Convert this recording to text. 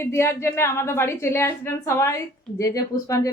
দেওয়ার জন্য আমাদের বাড়ি চলে আসবেন সবাই, যে যে পুষ্পাঞ্জলি।